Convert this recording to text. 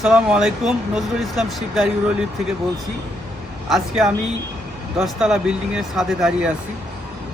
আসসালামু আলাইকুম, নজরুল ইসলাম শিকদার ইউরোলিফট থেকে বলছি। আজকে আমি 10তলা বিল্ডিংয়ের ছাদে দাঁড়িয়ে আছি।